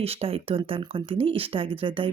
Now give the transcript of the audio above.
ಇಷ್ಟ ಆಯಿತು ಅಂತ ಅನ್ಕೊತೀನಿ. ಇಷ್ಟ ಆಗಿದ್ರೆ ದಯವಿಟ್ಟು.